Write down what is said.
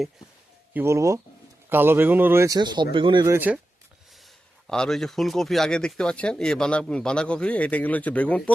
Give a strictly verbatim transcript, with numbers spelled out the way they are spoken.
কি বলবো, কালো বেগুনও রয়েছে, সব বেগুনই রয়েছে। আর ওই যে ফুলকপি আগে দেখতে পাচ্ছেন, ইয়ে বাঁধা বাঁধাকপি, এটা এগুলো হচ্ছে বেগুন।